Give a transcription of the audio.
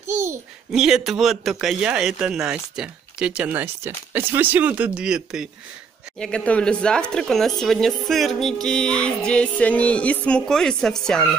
Нет, вот только я, это Настя. Тетя Настя. А почему тут две ты? Я готовлю завтрак. У нас сегодня сырники. Здесь они и с мукой, и с овсянкой.